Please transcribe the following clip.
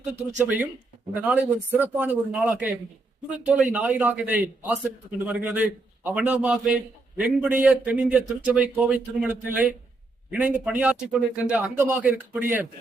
திருச்சபையும் இந்த நாளை ஒரு சிறப்பான ஒரு நாளாக குருத்தோலை ஞாயிறாக இதை ஆசரித்துக் கொண்டு வருகிறது. அவ்வண்ணமாக எங்களுடைய தென்னிந்திய திருச்சபை கோவை திருமணத்திலே இணைந்து பணியாற்றிக் கொண்டிருக்கின்ற அங்கமாக இருக்கக்கூடிய